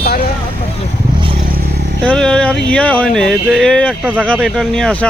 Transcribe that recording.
আর ইয়া হয়নি যে এই একটা জায়গাতে এটা নিয়ে আসে।